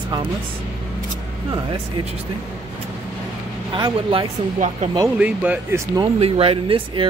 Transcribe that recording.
Hummus. Huh, that's interesting. I would like some guacamole, but it's normally right in this area.